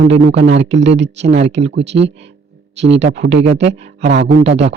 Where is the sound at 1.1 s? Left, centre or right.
Right.